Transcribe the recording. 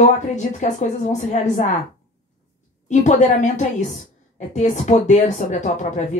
Eu acredito que as coisas vão se realizar. Empoderamento é isso. É ter esse poder sobre a tua própria vida.